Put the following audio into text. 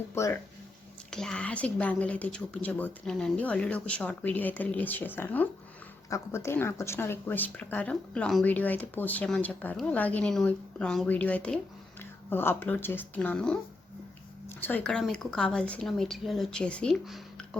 Super classic bangle అయితే చూపించబోతున్నానండి. Already ఒక short video అయితే రిలీజ్ చేశాను. కాకపోతే నాకు వచ్చిన రిక్వెస్ట్ ప్రకారం లాంగ్ వీడియో అయితే పోస్ట్ చేయమని చెప్పారు. అలాగే నేను లాంగ్ వీడియో అయితే అప్లోడ్ చేస్తున్నాను. సో ఇక్కడ మీకు కావాల్సిన మెటీరియల్ వచ్చేసి